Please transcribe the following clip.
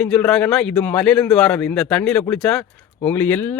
சொல்றாங்கன்னா இது மலையிலேருந்து வர்றது. இந்த தண்ணியில குளிச்சா உங்களுக்கு எல்லா